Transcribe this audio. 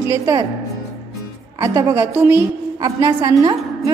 तर आता बघा, तुम्ही आपणास अन्न.